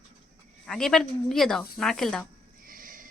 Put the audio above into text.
আগে এবার দিয়ে দাও, নারকেল দাও।